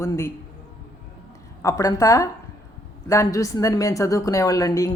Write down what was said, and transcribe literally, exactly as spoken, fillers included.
ఉంది. అప్పుడంతా దాన్ని చూసిందని మేము చదువుకునేవాళ్ళండి.